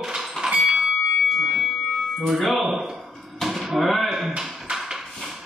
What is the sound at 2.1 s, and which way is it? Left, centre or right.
Speech, centre.